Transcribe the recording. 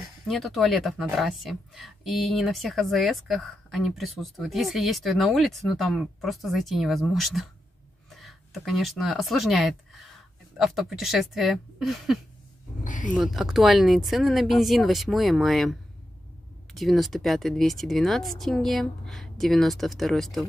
Нету туалетов на трассе. И не на всех АЗСках они присутствуют. Если есть, то и на улице, но там просто зайти невозможно. Это, конечно, осложняет автопутешествие. Вот, актуальные цены на бензин 8 мая. 95 212 тенге, 92 100.